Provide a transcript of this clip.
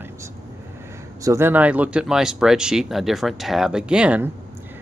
So then I looked at my spreadsheet in a different tab again.